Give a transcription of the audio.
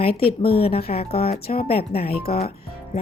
ไม้ติดมือนะคะ ก็ชอบแบบไหนก็